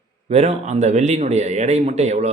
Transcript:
வெறும் அந்த வெள்ளியினுடைய எடை மட்டும் எவ்வளோ?